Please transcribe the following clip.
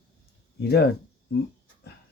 นี่เด้อ